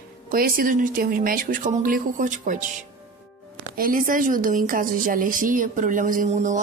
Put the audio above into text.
Conhecidos nos termos médicos como glicocorticoides. Eles ajudam em casos de alergia, problemas imunológicos.